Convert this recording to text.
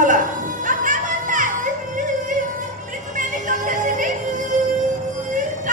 मला. काय बोलताय? मी तुम्ही आणि कमलेशिनी?